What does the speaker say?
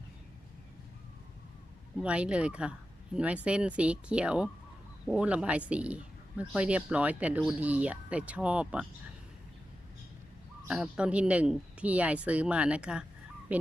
ไว้เลยค่ะ เห็นไหมเส้นสีเขียว โอ้ระบายสีไม่ค่อยเรียบร้อยแต่ดูดีอ่ะแต่ชอบอ่ะ ต้นที่หนึ่งที่ยายซื้อมานะคะเป็น